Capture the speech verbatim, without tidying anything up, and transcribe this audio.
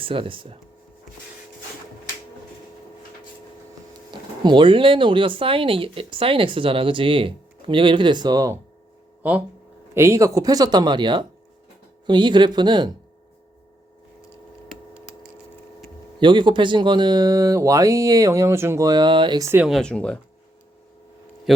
X가 됐어요. 그럼 원래는 우리가 sin, A, sin x잖아, 그지? 그럼 얘가 이렇게 됐어. 어? A가 곱해졌단 말이야. 그럼 이 그래프는 여기 곱해진 거는 y에 영향을 준 거야, x에 영향을 준 거야?